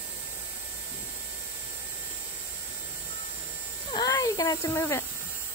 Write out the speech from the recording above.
Ah, you're gonna have to move it.